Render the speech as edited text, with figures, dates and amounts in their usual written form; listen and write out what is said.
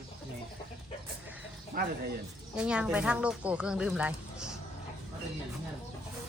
มาแต่ไสเย็น ยังไปทางโลโก้เครื่องดื่มไร มาแต่เมียนเฮียน